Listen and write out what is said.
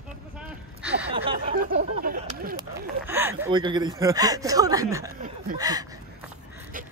追いかけてきた。そうなんだ。